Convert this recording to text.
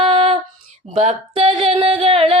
ಭಕ್ತ ಜನಗಳ.